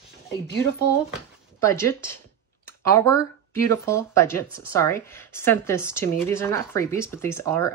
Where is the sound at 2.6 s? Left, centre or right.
Centre.